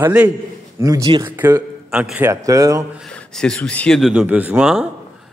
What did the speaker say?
Allez nous dire qu'un créateur s'est soucié de nos besoins.